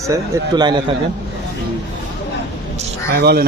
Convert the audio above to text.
একটু লাইনে থাকেন। হ্যাঁ, বলেন।